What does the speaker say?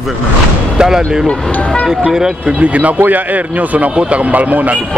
Tala lelo éclairage public, nakoya heure nyonso, nakotaka mbala moko na.